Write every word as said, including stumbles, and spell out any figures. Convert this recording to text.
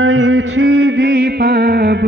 Deepavali.